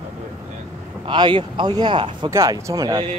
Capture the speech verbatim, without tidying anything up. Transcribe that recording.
Ah, you, oh yeah, I forgot. You told me that.